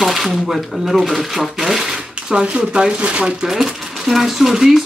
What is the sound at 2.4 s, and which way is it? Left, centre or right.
Speech, right.